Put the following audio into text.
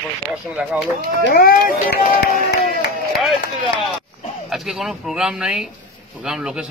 সবার সঙ্গে দেখা হলো। আজকে কোনো প্রোগ্রাম নাই, প্রোগ্রাম লোকের।